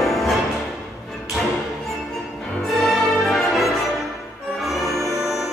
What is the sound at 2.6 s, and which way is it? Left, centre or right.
Music, centre.